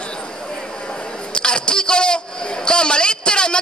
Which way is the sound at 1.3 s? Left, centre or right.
Left.